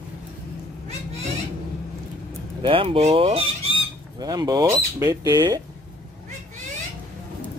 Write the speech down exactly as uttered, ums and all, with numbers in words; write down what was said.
Rambo, Rambo बेटे।